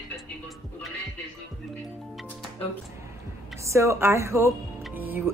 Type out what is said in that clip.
Person, but overnight is not good. Okay. So I hope you